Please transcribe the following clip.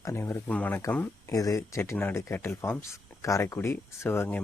அனைவருக்கும் வணக்கம். இது செட்டிநாடு கேட்டில் ஃபார்ம்ஸ், காரைக்குடி, சிவகங்கை.